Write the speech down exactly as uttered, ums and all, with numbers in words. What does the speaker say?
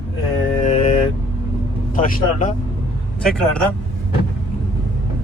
Ee, taşlarla tekrardan.